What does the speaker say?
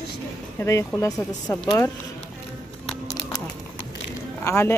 هذايا خلاصة الصبار على.